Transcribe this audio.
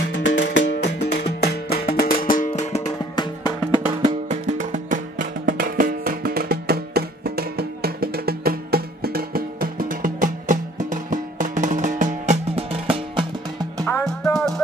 Antos.